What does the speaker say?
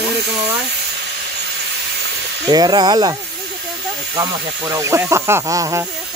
¿Cómo va? Agarra, jala. ¿Cómo se es puro hueso?